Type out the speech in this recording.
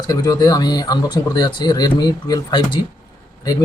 আজকের ভিডিওতে আমি আনবক্সিং করতে যাচ্ছি Redmi 12 5G। Redmi.